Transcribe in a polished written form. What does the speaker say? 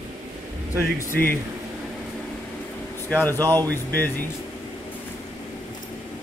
So as you can see, Scott is always busy.